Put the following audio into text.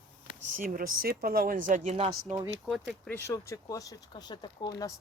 Всім розсипала. Вон ззаді нас новий котик прийшов, чи кошечка, ще такого в нас.